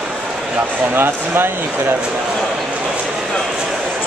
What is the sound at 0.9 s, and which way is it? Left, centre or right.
Speech, right.